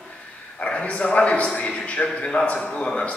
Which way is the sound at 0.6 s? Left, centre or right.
Left.